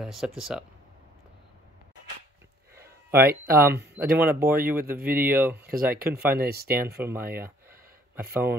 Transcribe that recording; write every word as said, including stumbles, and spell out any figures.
Set this up. All right, um, I didn't want to bore you with the video because I couldn't find a stand for my, uh, my phone.